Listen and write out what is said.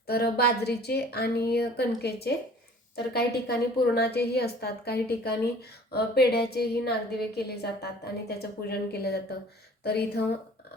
तर बाजरीचे आणि कणकेचे, तर काही ठिकाणी पुरणाचेही असतात, काही ठिकाणी पेढ्याचेही नागदिवे केले जातात आणि त्याचं पूजन केलं जातं. तर इथं.